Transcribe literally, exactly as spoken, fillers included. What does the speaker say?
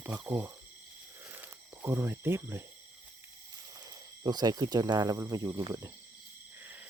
ปลาโค ปลาโคน้อยเต็มเลย สงสัยขึ้นจากนาแล้วมันมาอยู่นี่เบิดเลย